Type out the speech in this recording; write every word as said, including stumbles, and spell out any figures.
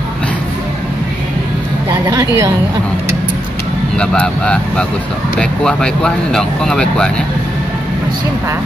Jangan-jangan iya. Hmm. Enggak apa-apa, bagus kok. Pakai kuah, pakai kuahnya dong. Kok nggak pakai kuahnya? Masin, Pak.